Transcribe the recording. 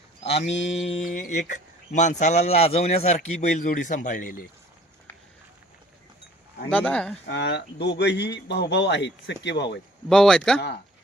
आम्ही एक माणसाला लाजवण्यासारखी बैलजोडी सांभाळलेली आहे. आणि, दादा. दोघंही भाऊभाऊ आहेत, सख्खे भाऊ आहेत. भाऊ आहेत का? हा.